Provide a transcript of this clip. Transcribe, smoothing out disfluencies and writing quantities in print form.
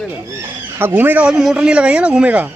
हाँ घूमेगा, अभी मोटर नहीं लगाई है ना, घूमेगा।